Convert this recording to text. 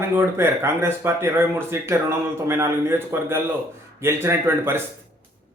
ఓడిపోయారు. కాంగ్రెస్ పార్టీ 23 సీట్ల 294 నియోజకవర్గాల్లో గెలిచినటువంటి పరిస్థితి.